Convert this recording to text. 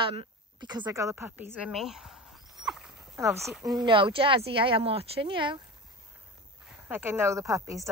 Because I got the puppies with me. And obviously, no, Jazzy, I am watching you. Like, I know the puppies